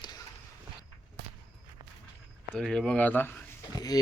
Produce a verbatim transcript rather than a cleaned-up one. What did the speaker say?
तर हे बघा आता.